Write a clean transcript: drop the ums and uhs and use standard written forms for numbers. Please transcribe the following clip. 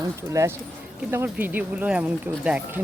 চলে আসে, কিন্তু আমার ভিডিওগুলো এমন কেউ দেখে।